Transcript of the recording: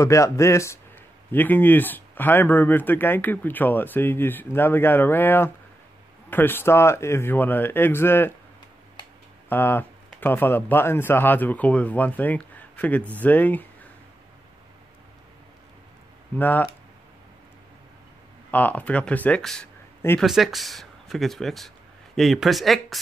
About this, you can use Homebrew with the GameCube controller. So you just navigate around, press start if you want to exit. Trying to find a button, so hard to record with one thing. I think it's Z. Nah. I think I press X. Then you press X. I think it's X. Yeah, you press X.